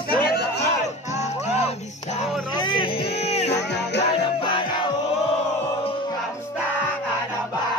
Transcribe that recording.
Sa tagal ng panahon, kamusta ka na ba?